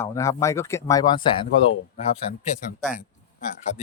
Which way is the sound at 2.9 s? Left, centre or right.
Left.